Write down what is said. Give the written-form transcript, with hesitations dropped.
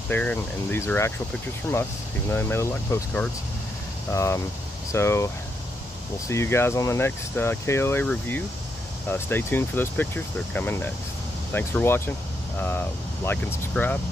There, and these are actual pictures from us, even though they may look like postcards. So we'll see you guys on the next KOA review. Stay tuned for those pictures. They're coming next. Thanks for watching. Like and subscribe.